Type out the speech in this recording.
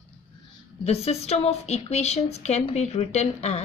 The system of equations can be written